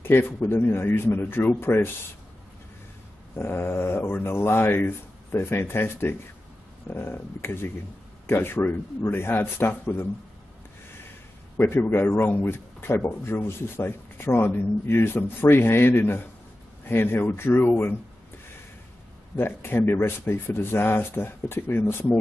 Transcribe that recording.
Careful with them, you know, use them in a drill press or in a lathe. They're fantastic because you can go through really hard stuff with them. Where people go wrong with cobalt drills is they try and use them freehand in a handheld drill, and that can be a recipe for disaster, particularly in the smaller